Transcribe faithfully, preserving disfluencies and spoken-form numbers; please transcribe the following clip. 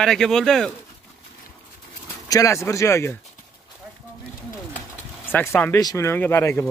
Baraka bo'ldi. Uchalasi bir joyga. Sakson besh millionga baraka bo'ldi.